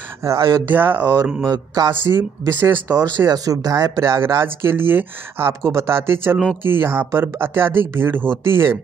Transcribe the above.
अयोध्या और काशी विशेष तौर से यह सुविधाएं प्रयागराज के लिए आपको बताते चलूं कि यहाँ पर अत्यधिक भीड़ होती है।